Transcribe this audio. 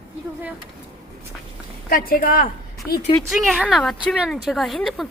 이리 오세요. 그러니까 제가 이 둘 중에 하나 맞추면 제가 핸드폰.